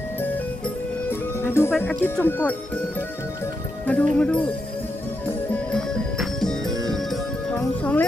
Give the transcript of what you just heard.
มาดูพระอาทิตย์ทรงกลด มาดูมาดู สองเ